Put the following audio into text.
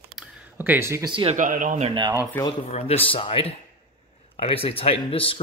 Okay, so you can see I've got it on there now. If you look over on this side, I basically tightened this screw.